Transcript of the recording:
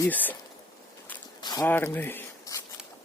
Ліс гарний.